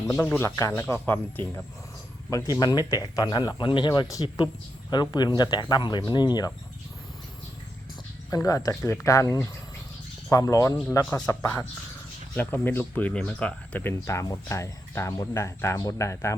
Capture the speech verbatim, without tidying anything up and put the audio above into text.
มันต้องดูหลักการแล้วก็ความเป็นจริงครับ บางทีมันไม่แตกตอนนั้นหรอก มันไม่ใช่ว่าคีบปุ๊บแล้วลูกปืนมันจะแตกดั้มเลยมันไม่มีหรอก มันก็อาจจะเกิดการ ความร้อนแล้วก็ spark แล้วก็เม็ดลูกปืนเนี่ยมันก็อาจจะเป็นตามดได้ ตามดได้ ตามดได้ตา